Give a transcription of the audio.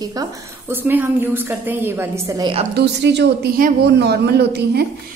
का, उसमें हम यूज करते हैं ये वाली सिलाई। अब दूसरी जो होती है वो नॉर्मल होती हैं।